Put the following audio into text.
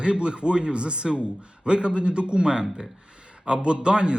Загиблих воїнів ЗСУ, викрадені документи або дані.